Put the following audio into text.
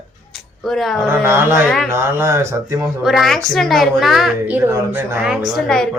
ஒரு ஆனா நான்லாம் சத்தியமா ஒரு ஆக்சிடென்ட் சொல்றேன், சின்ன ஒரு ஆயிருக்குன்னா, இரு ஒரு நிமிஷம். இதுனாலுமே நான் ஆக்சிடென்ட் ஆயிருக்கு.